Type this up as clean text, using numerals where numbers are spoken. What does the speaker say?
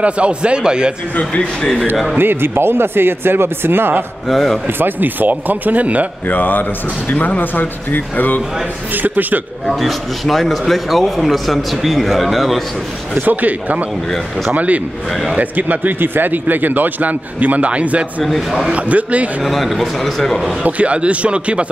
Das auch selber jetzt. Nicht so im Weg stehen, Digga. Nee, die bauen das ja jetzt selber ein bisschen nach. Ja. Ich weiß nicht, die Form kommt schon hin, ne? Ja, die machen das halt, Stück für Stück. Die schneiden das Blech auf, um das dann zu biegen halt, ne? Aber das ist okay, kann man leben. Ja. Es gibt natürlich die Fertigbleche in Deutschland, die man da einsetzt. Nicht. Wirklich? Nein, nein, du musst alles selber bauen. Okay, also ist schon okay, was